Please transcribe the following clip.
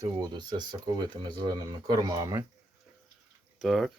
Воду це з соковитими зеленими кормами. Так.